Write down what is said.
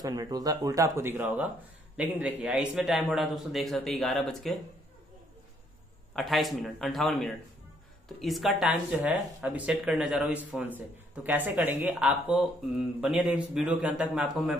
Minute, उल्टा आपको दिख रहा होगा, लेकिन देखिए इसमें टाइम हो रहा है दोस्तों, देख सकते हैं 11:28 58 मिनट। तो इसका टाइम जो है अभी सेट करने जा रहा हूँ इस फोन से। तो कैसे करेंगे आपको बनिए रहिए इस वीडियो के अंत तक, मैं आपको।